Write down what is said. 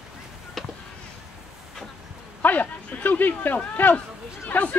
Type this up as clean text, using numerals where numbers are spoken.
Higher. We're too deep, Kels. Kels. Kelsey.